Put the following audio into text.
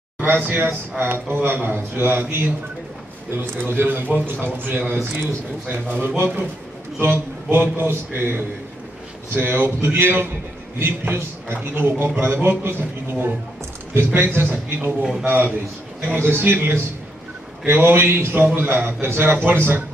Gracias a toda la ciudadanía, de los que nos dieron el voto, estamos muy agradecidos que nos hayan dado el voto. Son votos que se obtuvieron limpios, aquí no hubo compra de votos, aquí no hubo despensas, aquí no hubo nada de eso. Queremos decirles que hoy somos la tercera fuerza.